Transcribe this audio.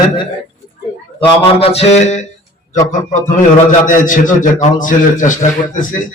তো আমার কাছে যখন প্রথমে ওরা জানিয়েছিল যে কাউন্সিলের চেষ্টা করতেছি।